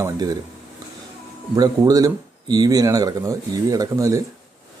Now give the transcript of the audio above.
വണ്ടി തരും. ഇവിടെ കൂടുതലും EV തന്നെയാണ് കിടക്കുന്നത്. EV കിടക്കുന്നതിൽ.